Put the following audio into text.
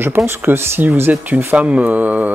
Je pense que si vous êtes une femme